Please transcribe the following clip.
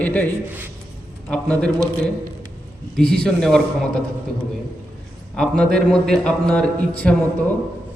এটাই, আপনাদের মধ্যে ডিসিশন নেওয়ার ক্ষমতা থাকতে হবে। আপনাদের মধ্যে আপনার ইচ্ছা মতো।